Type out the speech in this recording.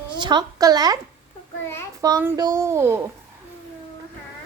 ช็อกโกแลต ช็อกโกแลต ฟองดู หา